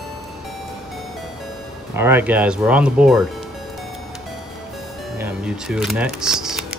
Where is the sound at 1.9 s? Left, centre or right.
Centre.